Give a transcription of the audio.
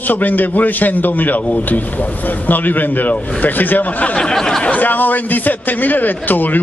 Posso prendere pure 100.000 voti, non li prenderò, perché siamo 27.000 elettori.